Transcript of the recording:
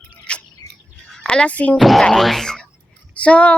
Alas 5, guys. So,